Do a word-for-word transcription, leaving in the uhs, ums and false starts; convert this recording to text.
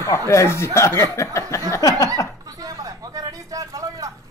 Okay, ready, start. വെള്ളം ഒഴിയടാ.